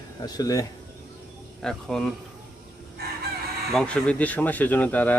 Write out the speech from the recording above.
আসলে এখন বংশবৃদ্ধির সময়, সেজন্য তারা।